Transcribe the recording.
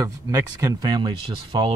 Of Mexican families just follow.